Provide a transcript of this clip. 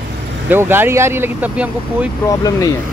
देखो गाड़ी आ रही है लेकिन तब भी हमको कोई प्रॉब्लम नहीं है।